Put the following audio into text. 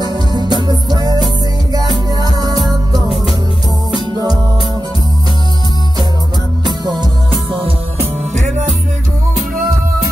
Tal vez puedes engañar a todo el mundo, pero no a tu corazón. Te lo aseguro.